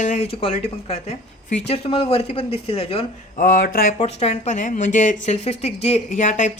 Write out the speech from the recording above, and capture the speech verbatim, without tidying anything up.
ह्याची क्वालिटी पण कळते. फीचर्स तुम्हाला वरती पण दिसतील. याच्यावर ट्रायपॉड स्टँड पण आहे, म्हणजे सेल्फी स्टिक जे ह्या टाईप.